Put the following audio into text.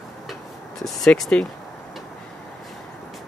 To 60.